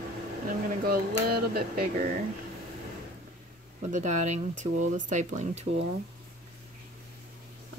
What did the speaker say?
And I'm going to go a little bit bigger with the dotting tool, the stippling tool.